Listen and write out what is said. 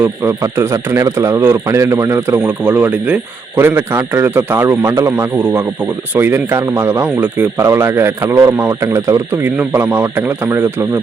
சற்று நேரத்தில், அதாவது ஒரு 12 மணி நேரத்தில் உங்களுக்கு வலுவடைந்து குறைந்த காற்றழுத்த தாழ்வு மண்டலமாக உருவாக போகுது. ஸோ இதன் காரணமாக தான் உங்களுக்கு பரவலாக கடலோர மாவட்டங்களை தவிர்த்தும் இன்னும் பல மாவட்டங்களை தமிழகத்தில் வந்து